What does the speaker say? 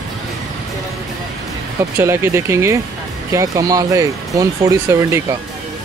अब चला के देखेंगे क्या कमाल है 140/70 का।